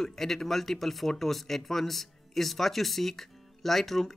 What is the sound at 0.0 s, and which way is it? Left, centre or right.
Speech, centre.